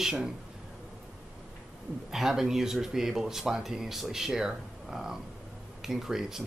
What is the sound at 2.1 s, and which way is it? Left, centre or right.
Speech, centre.